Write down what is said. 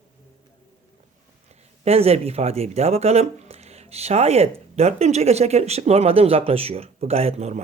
Benzer bir ifadeye bir daha bakalım. Şayet 4'ten 3'e geçerken ışık normalden uzaklaşıyor. Bu gayet normal.